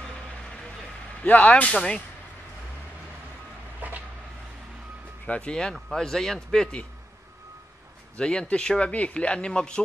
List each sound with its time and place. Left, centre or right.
1.2 s speech: left
1.7 s a man's voice: centre
3.8 s a sound: right
5.2 s a man's voice: left; by 6.8 s centre
8.2 s speech: centre